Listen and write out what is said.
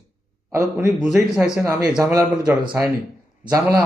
অর্থাৎ উনি বুঝাইতে চাইছেন আমি এই ঝামেলার মধ্যে জড়াতে চাইনি, ঝামেলা।